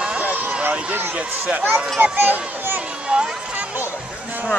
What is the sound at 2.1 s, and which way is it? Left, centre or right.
Speech, right.